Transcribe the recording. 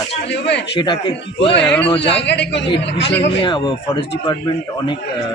আছে, সেটাকে কি করে এড়ানো যায় এই বিষয় নিয়ে ফরেস্ট ডিপার্টমেন্ট অনেক।